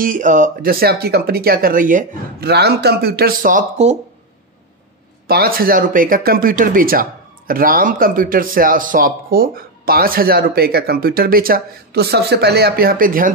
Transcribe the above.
जैसे आपकी कंपनी क्या कर रही है, राम कंप्यूटर शॉप को 5,000 रुपए का कंप्यूटर बेचा, राम कंप्यूटर शॉप को 5,000 रुपए का कंप्यूटर बेचा। तो सबसे पहले आप यहाँ पे ध्यान।